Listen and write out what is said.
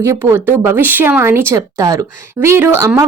ఊగిపోతూ భవిష్యవాణి చెప్తారు. వీరు అమ్మ.